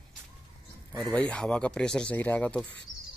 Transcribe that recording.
और भाई हवा का प्रेशर सही रहेगा तो।